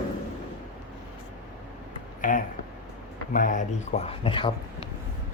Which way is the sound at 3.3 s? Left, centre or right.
Left.